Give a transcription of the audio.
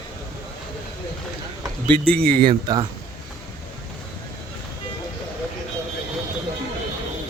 ಬಿಡ್ಡಿಂಗಿಗೆ ಅಂತ.